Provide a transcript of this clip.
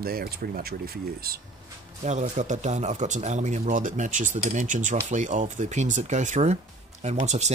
There, it's pretty much ready for use. Now that I've got that done, I've got some aluminium rod that matches the dimensions roughly of the pins that go through. And once I've